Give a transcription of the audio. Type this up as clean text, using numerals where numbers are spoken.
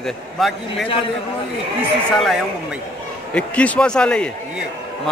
बाकी मैं तो देख लूँ 21 साल आया हूँ मुंबई। 21वां साल है ये।